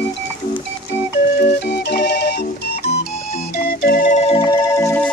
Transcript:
(no speech)